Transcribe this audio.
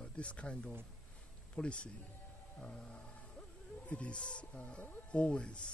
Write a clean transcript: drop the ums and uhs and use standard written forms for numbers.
This kind of policy, it is always.